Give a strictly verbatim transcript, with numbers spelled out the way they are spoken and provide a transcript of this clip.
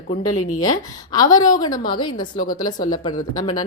குண்டலினிய அவரோகணமாக இந்த ஸ்லோகத்துல சொல்லப்படுறது. நம்ம.